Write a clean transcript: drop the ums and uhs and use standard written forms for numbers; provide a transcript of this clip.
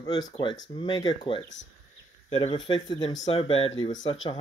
Earthquakes, megaquakes, that have affected them so badly with such a